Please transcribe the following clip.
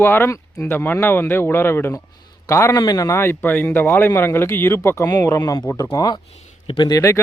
வாரம் இந்த மண்ணை வந்து உலர விடணும். காரணம் என்னென்னா, இப்போ இந்த வாழை மரங்களுக்கு இரு பக்கமும் உரம் நாம் போட்டிருக்கோம். இப்போ இந்த.